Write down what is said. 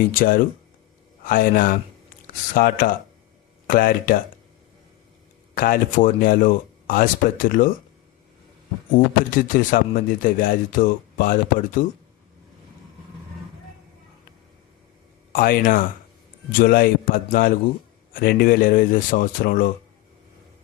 జన్మించారు. ఆయన సాంటా క్లారిటా, కాలిఫోర్నియాలో ఆసుపత్రిలో ఊపిరితిత్తుల సంబంధిత వ్యాధితో బాధపడుతూ ఆయన జూలై 14, 2025 సంవత్సరంలో.